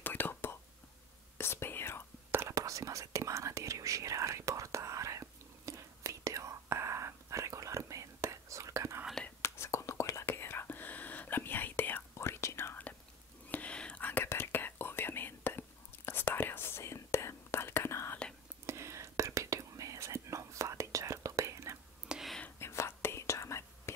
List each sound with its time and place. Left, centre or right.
0.0 s whispering: left
2.3 s whispering: right
9.4 s whispering: left
12.2 s whispering: left
13.5 s whispering: centre
14.2 s whispering: left
18.7 s whispering: right
22.0 s whispering: centre
22.6 s whispering: left